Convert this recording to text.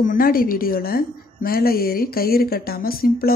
முன்னாடி வீடியோவில் மேலே ஏறி கயிறு கட்டாமல் சிம்பிளாக.